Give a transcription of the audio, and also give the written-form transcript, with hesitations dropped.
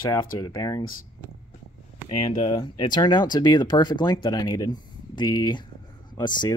Shaft or the bearings. And it turned out to be the perfect length that I needed. Let's see,